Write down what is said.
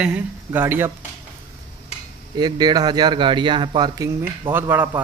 हैं गाड़ियाँ, 1-1.5 हजार गाड़ियाँ हैं पार्किंग में, बहुत बड़ा पार्क।